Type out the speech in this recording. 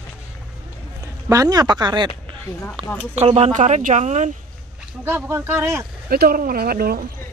Bahannya apa, karet? Enggak, bagus. Kalau bahan karet jangan. Enggak, bukan karet. Itu orang mau lewat dulu.